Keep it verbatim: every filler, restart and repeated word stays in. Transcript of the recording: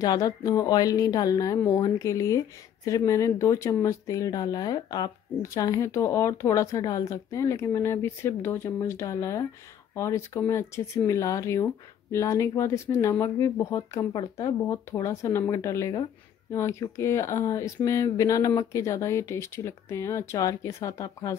ज़्यादा ऑयल नहीं डालना है मोहन के लिए, सिर्फ मैंने दो चम्मच तेल डाला है। आप चाहें तो और थोड़ा सा डाल सकते हैं, लेकिन मैंने अभी सिर्फ दो चम्मच डाला है। और इसको मैं अच्छे से मिला रही हूँ। मिलाने के बाद इसमें नमक भी बहुत कम पड़ता है, बहुत थोड़ा सा नमक डलेगा, क्योंकि इसमें बिना नमक के ज़्यादा ये टेस्टी लगते हैं। अचार के साथ आप खा।